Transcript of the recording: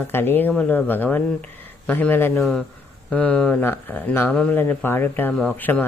కలియుగములో భగవన్ మహిమలను నామములను పాడుట మోక్ష.